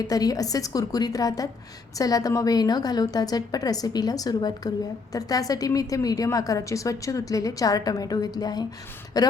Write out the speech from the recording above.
तरी असेच कुरकुरीत राहतात. चला तर मग वेळ न घालवता झटपट रेसिपीला सुरुवात करूया. तर त्यासाठी मी इथे मीडियम आकाराचे स्वच्छ धुतलेले 4 टोमॅटो घेतले आहे. रफ.